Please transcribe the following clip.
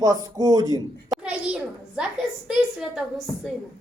Паскудім. Україно, захисти святого сина.